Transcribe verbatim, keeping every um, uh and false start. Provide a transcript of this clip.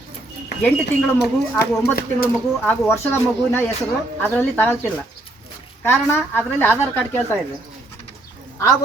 ಎಂಟು ತಿಂಗಳ ಮಗು ಹಾಗೂ ಒಂಬತ್ತು ತಿಂಗಳ ಮಗು ಹಾಗೂ ವರ್ಷದ ಮಗುವಿನ ಹೆಸರು ಅದರಲ್ಲಿ ತಗೊಳ್ತಿಲ್ಲ. ಕಾರಣ, ಅದರಲ್ಲಿ ಆಧಾರ್ ಕಾರ್ಡ್ ಕೇಳ್ತಾ ಇದೆ. ಆ.